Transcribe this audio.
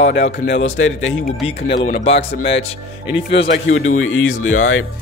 Called out Canelo, stated that he would beat Canelo in a boxing match, and he feels like he would do it easily, all right?